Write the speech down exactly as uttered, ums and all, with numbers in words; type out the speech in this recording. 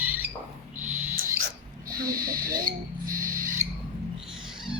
ทำเสร็จแล้ว